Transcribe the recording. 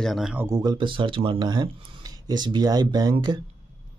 जाना है और गूगल पे सर्च मारना है SBI bank.